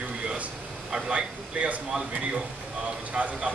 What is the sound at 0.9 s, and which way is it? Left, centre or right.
Speech, centre.